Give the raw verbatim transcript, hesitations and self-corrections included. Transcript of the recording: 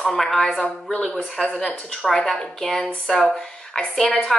On my eyes. I really was hesitant to try that again, so I sanitized.